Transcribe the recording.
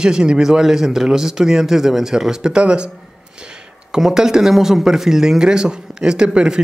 Individuales entre los estudiantes deben ser respetadas. Como tal, tenemos un perfil de ingreso. Este perfil